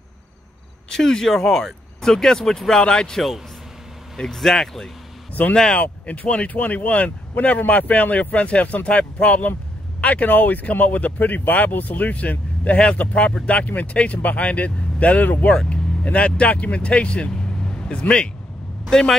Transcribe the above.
Choose your hard. So guess which route I chose? Exactly. So now, in 2021, whenever my family or friends have some type of problem, I can always come up with a pretty viable solution that has the proper documentation behind it that it'll work. And that documentation is me. They might